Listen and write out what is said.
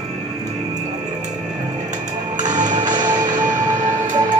(no speech)